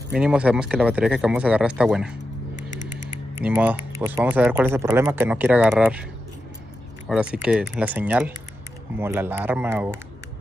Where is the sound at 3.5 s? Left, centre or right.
Centre.